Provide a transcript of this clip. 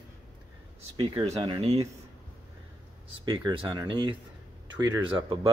Speakers underneath, speakers underneath, tweeters up above.